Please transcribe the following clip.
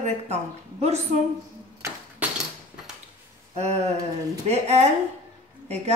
Rectangle. برسم ال BL.